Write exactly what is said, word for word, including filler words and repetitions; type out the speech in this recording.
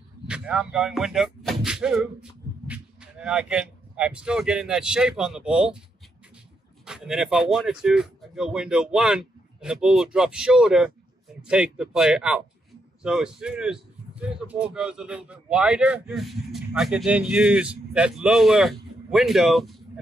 Now I'm going window two, and then I can, I'm still getting that shape on the ball. And then if I wanted to, I can go window one, and the ball will drop shorter and take the player out. So as soon as, as soon as the ball goes a little bit wider, I can then use that lower window.